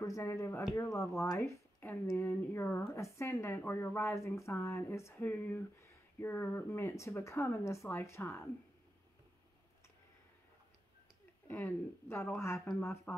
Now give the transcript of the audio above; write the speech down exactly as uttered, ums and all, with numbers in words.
Representative of your love life, and then your ascendant or your rising sign is who you're meant to become in this lifetime. And that'll happen by